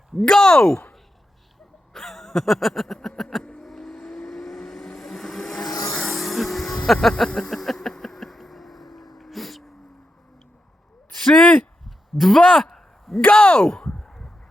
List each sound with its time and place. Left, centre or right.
0.2 s speech: centre
1.9 s a sound: centre
3.2 s vehicle: centre
6.0 s music: centre
6.8 s speech: centre
7.3 s a sound: centre
11.2 s speech: centre
12.7 s a sound: centre
13.2 s speech: left